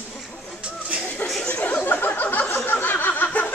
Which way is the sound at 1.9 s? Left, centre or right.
Left.